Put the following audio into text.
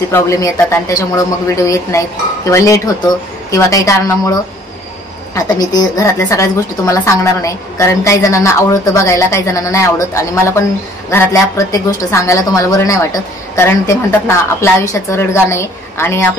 Problem येतात आणि त्याच्यामुळं मग व्हिडिओ येत नाहीत किंवा लेट होतो किंवा काही कारणामुळं. आता मी ते घरातल्या सगळ्याच गोष्टी तुम्हाला सांगणार नाही, कारण काही जणांना आवडतं बघायला, काही जणांना नाही आवडत. आणि मला पण घरातल्या प्रत्येक गोष्ट सांगायला तुम्हाला बरं नाही वाटत, कारण ते म्हणतात ना आपल्या आयुष्याचं रडगाणं आहे आणि आपल्या.